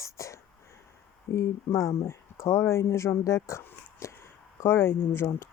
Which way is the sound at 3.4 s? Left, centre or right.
Left.